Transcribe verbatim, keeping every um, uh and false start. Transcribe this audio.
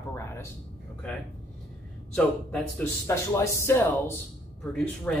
Apparatus, okay? So that's those specialized cells produce rennin.